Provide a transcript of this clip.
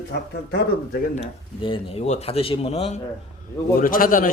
닫아도 되겠네. 네네. 요거 닫으시면은 네. 요거를 차단을.